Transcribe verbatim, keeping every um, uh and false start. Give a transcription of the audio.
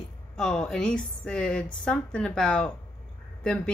Oh, and he said something about them being.